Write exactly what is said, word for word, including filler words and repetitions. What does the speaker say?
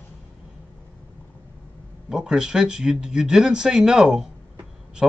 Well, Chris Fitz, you, you didn't say no. So